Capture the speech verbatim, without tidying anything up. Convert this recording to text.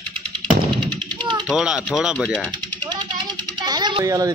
थोड़ा थोड़ा बजा है। थोड़ा पहले।